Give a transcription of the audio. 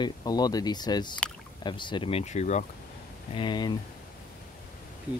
A lot of this has sedimentary rock, and a few